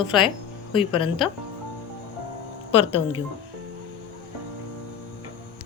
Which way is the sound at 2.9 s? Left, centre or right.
Centre.